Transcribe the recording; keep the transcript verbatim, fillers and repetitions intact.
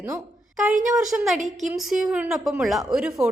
കഴിഞ്ഞ വർഷം നടി കിം സിഹുവിനൊപ്പമുള്ള ഒരു.